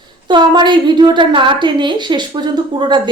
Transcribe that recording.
তো আমার এই ভিডিওটা না টেনে শেষ পর্যন্ত পুরোটা।